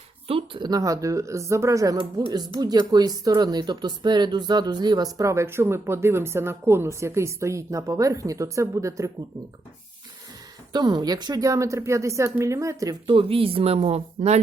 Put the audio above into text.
Тут, нагадую, зображаємо з будь-якої сторони, тобто спереду, ззаду, зліва, справа. Якщо ми подивимося на конус, який стоїть на поверхні, то це буде трикутник. Тому, якщо діаметр 50 мм, то візьмемо на